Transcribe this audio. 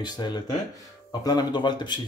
Θέλετε. Απλά να μην το βάλετε ψυγείο.